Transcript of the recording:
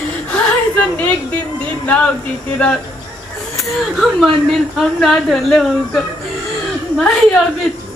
ऐसा एक दिन दिन ना हो कि मंदिर हम ना ढले होगा। माई अभी।